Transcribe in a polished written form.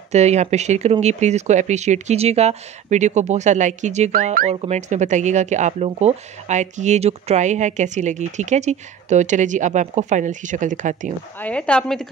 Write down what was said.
यहाँ पे शेयर करूँगी। प्लीज़ इसको अप्रिशिएट कीजिएगा, वीडियो को बहुत सारा लाइक कीजिएगा और कमेंट्स में बताइएगा कि आप लोगों को आयत की ये जो ट्राई है कैसी लगी। ठीक है जी, तो चले जी अब आपको फाइनल की शक्ल दिखाती हूँ। आयत आपने।